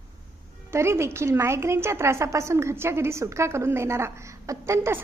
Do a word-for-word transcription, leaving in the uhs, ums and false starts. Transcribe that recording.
तरी देखील मायग्रेनच्या त्रासापासून घरच्या घरी सुटका करून देणारा अत्यंत.